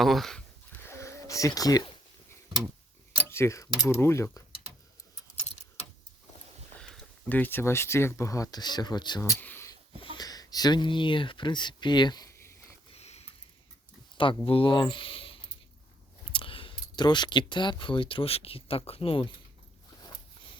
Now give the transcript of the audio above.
Скільки цих бурульок. Дивіться, бачите, як багато всього цього. Сьогодні, в принципі, так було трошки тепло і трошки так, ну.